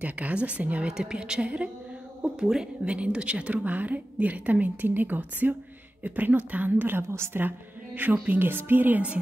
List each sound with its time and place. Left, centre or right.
0.0 s a woman's voice: right
7.1 s a woman's voice: right
7.4 s a woman's voice: right